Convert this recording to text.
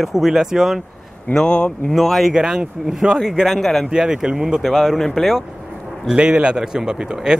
Jubilación, no hay gran garantía de que el mundo te va a dar un empleo. Ley de la atracción, papito. Es